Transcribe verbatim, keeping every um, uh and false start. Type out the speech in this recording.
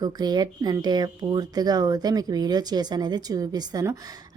Create అంటే పూర్తిగా అవుతే మీకు వీడియో చేసి అనేది చూపిస్తాను.